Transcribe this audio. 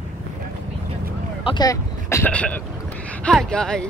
Okay. Hi guys.